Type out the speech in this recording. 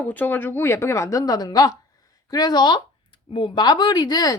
고쳐가지고 예쁘게 만든다든가. 그래서 뭐 마블이든.